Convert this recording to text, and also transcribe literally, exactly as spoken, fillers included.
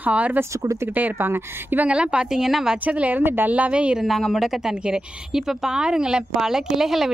Harvest கொடுத்துக்கிட்டே இருப்பாங்க. இவங்கெல்லாம் பார்த்தீங்கன்னா வச்சதுலேருந்து டல்லாகவே இருந்தாங்க முடக்கத்தான் கீரை. இப்போ பாருங்களேன், பல கிளைகளை.